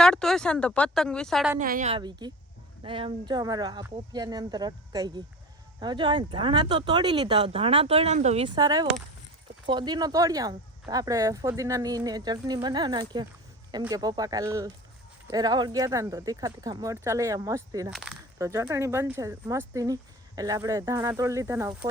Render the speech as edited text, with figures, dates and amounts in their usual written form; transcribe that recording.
ચડતું હશે ને તો પતંગ વિસાડાને અહીંયા આવી ગઈ ને આમ જો અમારો આ પોપિયાની અંદર અટકાઈ ગઈ. હવે જો અહીં ધાણા તો તોડી લીધા, ધાણા તોડ્યા ને તો વિસાર આવ્યો તો ફોદીનો તોડી આવું, તો આપણે ફોદીનાની ને ચટણી બનાવી નાખીએ. એમ કે પપ્પા કાલ વેરાવળ ગયા હતા ને તો તીખા તીખા મરચાં લઈ આવ્યા મસ્તીના, તો ચટણી બનશે મસ્તીની. એટલે આપણે ધાણા તોડી લીધા ને.